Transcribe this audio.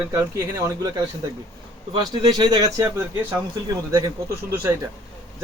কারণ কি এখানে অনেকগুলো কালেকশন থাকবে। তো ফার্স্টে যে শাড়ি দেখাচ্ছি আপনাদেরকে শামু সিল্কের মধ্যে, দেখেন কত সুন্দর শাড়িটা।